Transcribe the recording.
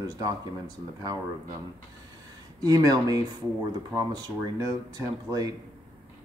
Those documents and the power of them. Email me for the promissory note template.